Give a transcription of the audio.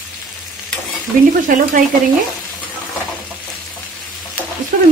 भिंडी को shallow fry करेंगे। इसको भी।